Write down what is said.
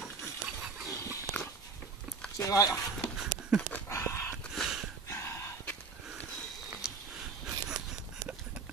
See you later.